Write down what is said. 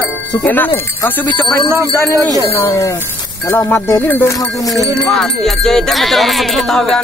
Supu enak. Kau subi coba pisan ini. Kalau made ni mbei nahu ke ni. Wah, ya jadi macam masih kita tahu ya.